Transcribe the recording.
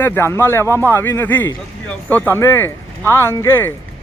ધ્યાનમાં લેવામાં આવી નથી, તો તમે આ અંગે.